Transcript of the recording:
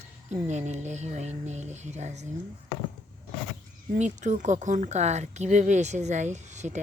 ইন্না লিল্লাহি ওয়া ইন্না ইলাইহি রাজিউন। মৃত্যু কখন কার কীভাবে এসে যায় সেটা।